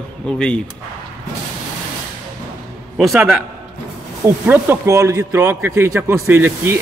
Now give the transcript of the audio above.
No veículo. Moçada, o protocolo de troca que a gente aconselha aqui.